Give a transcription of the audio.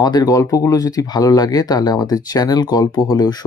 আমাদের গল্পগুলো যদি ভালো লাগে তাহলে আমাদের চ্যানেল গল্প হলেও।